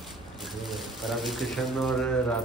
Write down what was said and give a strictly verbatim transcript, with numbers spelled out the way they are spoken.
पर अभी कृष्ण और राधा।